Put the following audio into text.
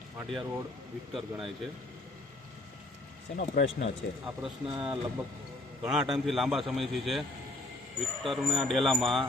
Madhiya road Victor ગણાય છે. શેનો પ્રશ્ન છે? આ પ્રશ્ન લગભગ ઘણા ટાઈમથી, લાંબા સમયથી છે. વિક્ટરના ડેલામાં.